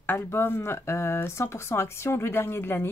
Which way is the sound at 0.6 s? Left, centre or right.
Left.